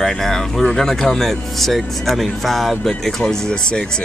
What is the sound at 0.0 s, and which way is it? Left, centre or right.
Speech, centre.